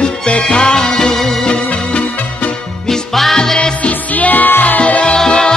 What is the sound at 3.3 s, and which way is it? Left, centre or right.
Music, left.